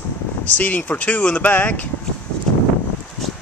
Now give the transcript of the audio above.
Seating for two in the back.